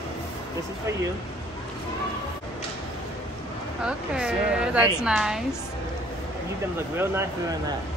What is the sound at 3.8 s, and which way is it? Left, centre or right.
A woman's voice, centre.